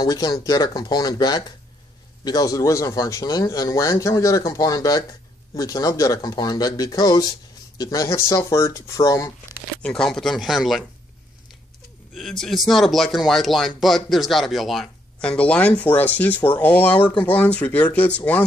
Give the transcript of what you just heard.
We can get a component back because it wasn't functioning. And when can we get a component back? We cannot get a component back because it may have suffered from incompetent handling. It's not a black and white line, but there's got to be a line. And the line for us is for all our components, repair kits, once